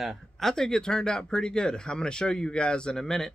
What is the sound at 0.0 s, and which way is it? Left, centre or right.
A man's voice, centre.